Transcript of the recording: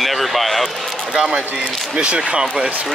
Never buy out. I got my jeans. Mission accomplished.